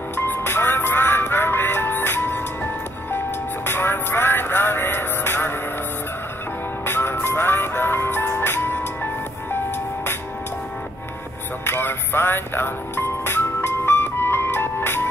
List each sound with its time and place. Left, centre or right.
0.1 s music: left
6.9 s music: left
11.6 s music: left